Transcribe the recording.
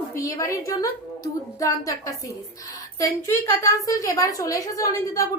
বিয়ে বাড়ির জন্য দুর্দান্ত একটা সিরিজ। সেঞ্চুরি কাতান সিল্ক এবার চলে এসেছে অনিন্দিতা।